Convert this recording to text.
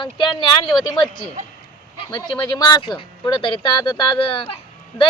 मग त्यांनी आणली होती मच्छी. मच्छी म्हणजे मास, कुठंतरी ताजं ताजं.